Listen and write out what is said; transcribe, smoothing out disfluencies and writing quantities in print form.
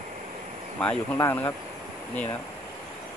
หมายอยู่ข้างล่างนะครับ นี่นะ